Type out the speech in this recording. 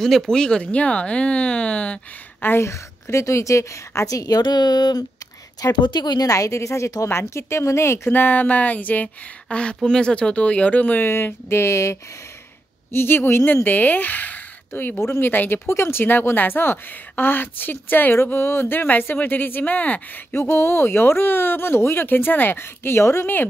눈에 보이거든요. 아휴, 그래도 이제 아직 여름 잘 버티고 있는 아이들이 사실 더 많기 때문에 그나마 이제 보면서 저도 여름을 네 이기고 있는데 또 모릅니다. 이제 폭염 지나고 나서 진짜 여러분 늘 말씀을 드리지만 요거 여름은 오히려 괜찮아요. 이게 여름에.